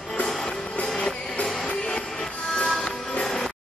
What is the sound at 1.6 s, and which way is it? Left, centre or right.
Music, left.